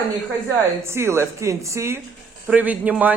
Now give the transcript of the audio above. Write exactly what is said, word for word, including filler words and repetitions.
Хазяїн ціле в кінці при відніманні.